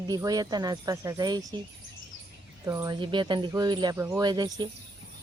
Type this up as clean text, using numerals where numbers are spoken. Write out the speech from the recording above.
દી હોય હતા ને આજ પાછા જઈએ છીએ. તો હજી 2-3 દી હોય એટલે આપણે હોય જઈએ.